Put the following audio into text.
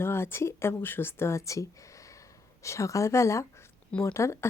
আছি এবং সুস্থ আছি। সকালবেলা মটন।